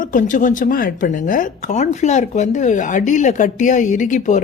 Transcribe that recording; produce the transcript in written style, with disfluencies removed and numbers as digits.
கொஞ்சம் கொஞ்சமாக ஆட் பண்ணுங்கள். கார்ன்ஃப்ளவருக்கு வந்து அடியில் கட்டியாக இறுகி போகிற.